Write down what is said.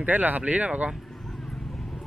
Tết là hợp lý đó bà con.